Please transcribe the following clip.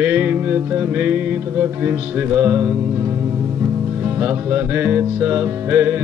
תמיד רוקדים סביבן, אך לנצח.